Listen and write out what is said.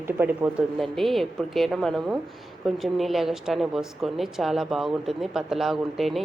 గట్టి పడిపోతుందండి. ఎప్పటికైనా మనము కొంచెం నీళ్ళు ఎగస్ట్రానే పోసుకోండి, చాలా బాగుంటుంది. పతలాగా ఉంటేనే.